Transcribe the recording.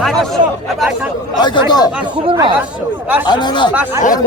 আয় কত? না না।